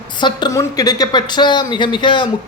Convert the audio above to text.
சற்று முன் கிடைக்கப்பெற்ற மிக மிக